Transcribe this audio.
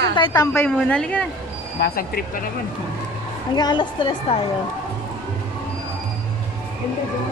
Tayo tambay muna. Halika na. Basag trip ka naman. Hanggang alas 3 tayo.